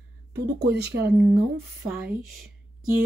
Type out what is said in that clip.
Tudo coisas que ela não faz, que